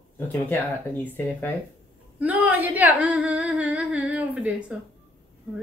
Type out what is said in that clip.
Okay, we can at least tell you 5. No, you're there. Over there, so.